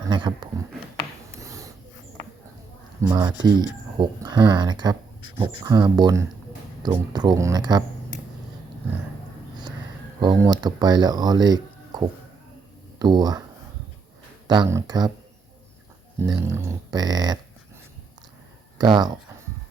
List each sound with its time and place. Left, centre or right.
0.1 s speech: centre
1.4 s a sound: centre
3.0 s speech: centre
10.2 s speech: centre
14.4 s speech: centre
16.2 s speech: centre
18.8 s speech: centre